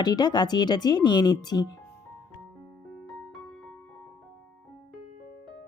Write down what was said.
বাটিটা কাচিয়ে টাচিয়ে নিয়ে নিচ্ছি।